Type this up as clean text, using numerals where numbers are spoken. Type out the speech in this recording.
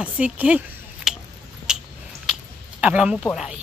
Así que hablamos por ahí.